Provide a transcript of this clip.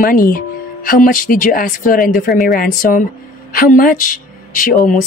Money. How much did you ask Florendo for my ransom? How much? She almost